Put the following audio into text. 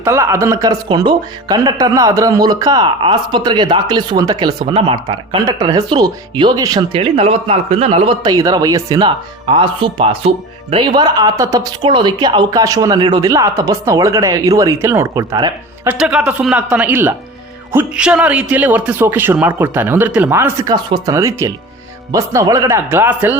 ಅದನ್ನು ಕರೆಸ್ಕೊಂಡು ಕಂಡಕ್ಟರ್ನ ಅದರ ಮೂಲಕ ಆಸ್ಪತ್ರೆಗೆ ದಾಖಲಿಸುವಂತ ಕೆಲಸವನ್ನ ಮಾಡ್ತಾರೆ. ಕಂಡಕ್ಟರ್ ಹೆಸರು ಯೋಗೇಶ್ ಅಂತ ಹೇಳಿ, 44ರಿಂದ 45ರ ವಯಸ್ಸಿನ ಆಸುಪಾಸು. ಡ್ರೈವರ್ ಆತ ತಪ್ಪಿಸ್ಕೊಳ್ಳೋದಕ್ಕೆ ಅವಕಾಶವನ್ನ ನೀಡೋದಿಲ್ಲ. ಆತ ಬಸ್ನ ಒಳಗಡೆ ಇರುವ ರೀತಿಯಲ್ಲಿ ನೋಡ್ಕೊಳ್ತಾರೆ. ಅಷ್ಟಕ್ಕಾತ ಸುಮ್ಮನಾಗ್ತಾನ? ಇಲ್ಲ, ಹುಚ್ಚನ ರೀತಿಯಲ್ಲಿ ವರ್ತಿಸೋಕೆ ಶುರು ಮಾಡ್ಕೊಳ್ತಾನೆ. ಒಂದು ರೀತಿಯಲ್ಲಿ ಮಾನಸಿಕ ಅಸ್ವಸ್ಥನ ರೀತಿಯಲ್ಲಿ. ಬಸ್ನ ಒಳಗಡೆ ಆ ಗ್ಲಾಸ್ ಎಲ್ಲ.